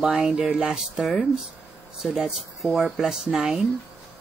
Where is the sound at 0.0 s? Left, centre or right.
Centre.